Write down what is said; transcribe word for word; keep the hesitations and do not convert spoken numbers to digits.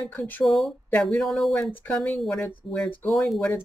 Control, that we don't know when it's coming, when it's where it's going, what it's